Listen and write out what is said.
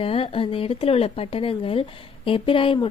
அந்த இடத்துல உள்ள பட்டணங்கள் எப்பிராயீமுடைய.